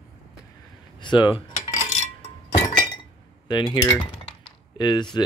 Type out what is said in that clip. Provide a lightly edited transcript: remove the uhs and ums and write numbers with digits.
So then here is the